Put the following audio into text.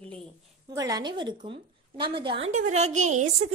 உங்கள் அனைவருக்கும் நமது ஆண்டவராகிய இயேசு